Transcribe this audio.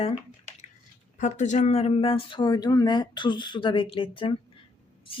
Patlıcanlarımı ben soydum ve tuzlu suda beklettim. Siz